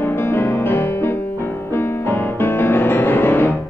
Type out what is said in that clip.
(no speech)